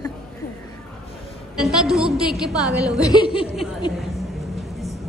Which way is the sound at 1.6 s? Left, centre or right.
Centre.